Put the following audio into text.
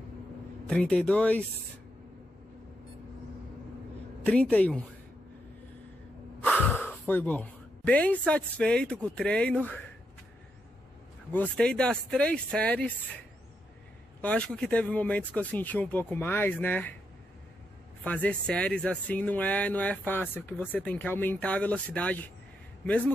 32, 31. Foi bom. Bem satisfeito com o treino. Gostei das três séries. Lógico que teve momentos que eu senti um pouco mais, né? Fazer séries assim não é fácil, que você tem que aumentar a velocidade. Mesmo